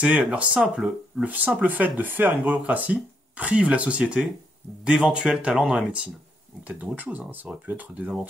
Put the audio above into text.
Le simple fait de faire une bureaucratie prive la société d'éventuels talents dans la médecine. Ou peut-être dans autre chose, hein. Ça aurait pu être des inventeurs.